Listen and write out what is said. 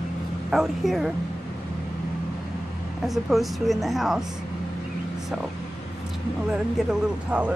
Out here, as opposed to in the house. So I'm gonna let them get a little taller.